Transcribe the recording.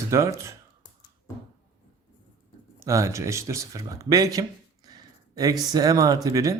4 AC eşittir 0 bak. B kim? Eksi m artı 1'in.